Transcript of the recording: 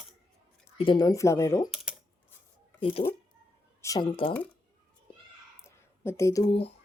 ಇದೊಂದೊಂದು flower, ಇದು ಶಂಖ, ಮತ್ತು ಇದು.